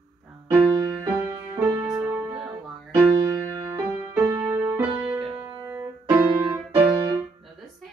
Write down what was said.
Down. Hold this one a little longer. Good. Now this hand.